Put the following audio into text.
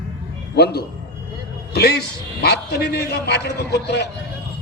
ಒಂದು ಪ್ಲೀಸ್, ಮತ್ತೆ ನೀನೀಗ ಮಾತಾಡ್ಕೊಂಡು ಕೂತ್ರೆ.